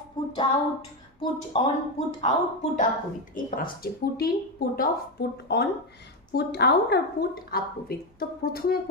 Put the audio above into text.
Put out, put on, put out, put up with. এই পাঁচটি, put in, put off, put on, put out R put up with. তো প্রথমে